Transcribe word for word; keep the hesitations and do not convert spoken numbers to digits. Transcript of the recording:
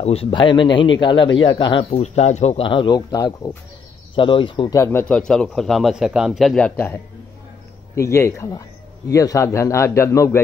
उस भय में नहीं निकाला भैया कहाँ पूछताछ हो, कहाँ रोक टाक हो, चलो स्कूटर में तो चलो खुशामद से काम चल जाता है। तो ये खड़ा ये साधन आज डलमऊ गए।